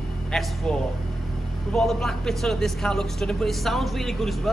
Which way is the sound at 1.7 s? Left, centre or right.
Centre.